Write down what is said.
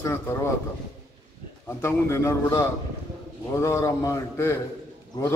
తర్వాత అంతకుముందు ఎన్నడూ కూడా గోదావరమ్మ అంటే గోదావరి.